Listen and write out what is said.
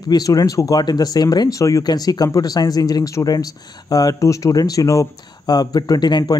Students who got in the same range. So you can see computer science engineering students, two students, with 29.